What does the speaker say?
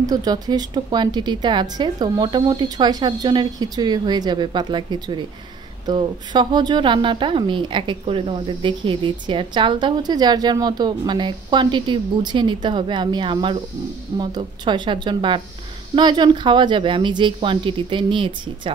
কিন্তু যথেষ্ট কোয়ান্টিটিতে আছে, তো মোটামুটি 6-7 জনের খিচুড়ি হয়ে যাবে, পাতলা খিচুড়ি। তো সহজও রান্নাটা আমি এক এক করে তোমাদের দেখিয়ে দিচ্ছি। আর চালটা হচ্ছে যার যার মতো মানে কোয়ান্টিটি বুঝে নিতে হবে। আমি আমার মতো 6-7 জন বা 9 জন খাওয়া যাবে আমি যেই কোয়ান্টিটিতে নিয়েছি চাল।